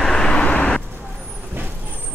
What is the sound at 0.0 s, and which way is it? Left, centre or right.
Vehicle, centre.